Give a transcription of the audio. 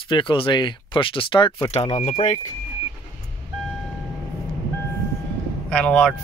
This vehicle is a push to start, foot down on the brake. Analog